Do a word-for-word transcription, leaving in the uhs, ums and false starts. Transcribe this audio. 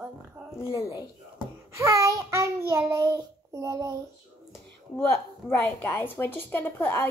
Lily. Hi, I'm Lily. Lily. What? Right, guys, we're just gonna put our